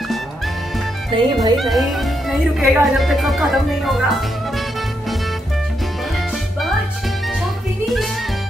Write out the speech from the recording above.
नहीं भाई नहीं, नहीं रुकेगा जब तक सब खत्म नहीं होगा। बस बस, सब फिनिश।